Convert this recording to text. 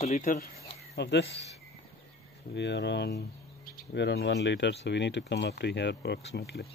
A liter of this. We are on 1 liter, so we need to come up to here approximately.